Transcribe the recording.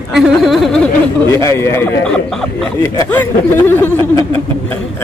Iya.